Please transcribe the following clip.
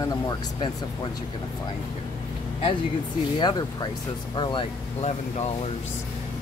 One of the more expensive ones you're going to find here. As you can see, the other prices are like $11.